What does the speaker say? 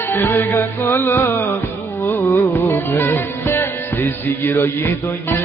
Και με κακολογούμε στις γύρω γειτονιές.